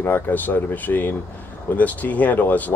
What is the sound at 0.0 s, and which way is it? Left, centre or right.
Speech, left.